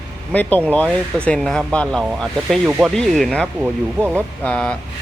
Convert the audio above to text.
ไม่ตรง100%นะครับ บ้านเราอาจจะไปอยู่ body อื่นนะครับโอ้อยู่พวกรถ